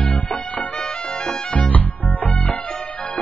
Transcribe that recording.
(no speech)